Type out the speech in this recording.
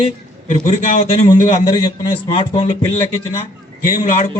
మీరు గురి కావద్దని ముందుగా అందరికీ చెప్తున్నాను. స్మార్ట్ ఫోన్లు పిల్లలకి ఇచ్చిన గేమ్లు ఆడుకు.